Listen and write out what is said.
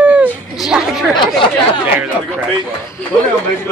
Jackrabbit. Slow down, baby.